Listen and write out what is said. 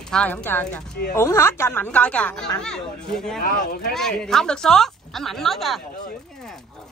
Thôi không cho, cho. Uống hết cho anh Mạnh coi kìa, anh Mạnh. Không được số. Anh Mạnh nói kìa.